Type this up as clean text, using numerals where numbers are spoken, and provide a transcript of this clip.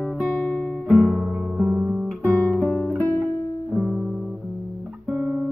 (no speech)